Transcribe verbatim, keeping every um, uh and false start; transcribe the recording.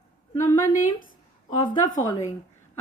Number names of the following.